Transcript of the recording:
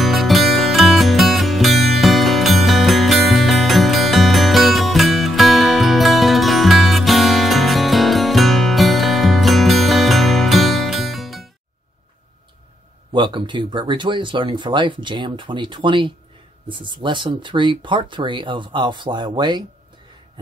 Welcome to Brett Ridgway's Learning for Life, Jam 2020. This is Lesson 3, Part 3 of I'll Fly Away.